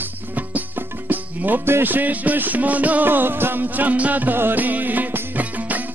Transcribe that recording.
مو پیش دشمنا خمچم نداری.